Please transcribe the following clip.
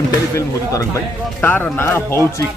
Telefilm ହେଉଛି ତରଙ୍ଗ ପାଇଁ, ତାର ନାଁ ହେଉଛି।